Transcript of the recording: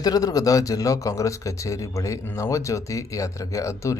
ಚಿತ್ರದುರ್ಗದ ಜಿಲ್ಲಾ ಕಾಂಗ್ರೆಸ್ ಕಚೇರಿ ಬಳಿ ನವಜ್ಯೋತಿ ಯಾತ್ರೆಗೆ ಅದ್ದೂರಿ.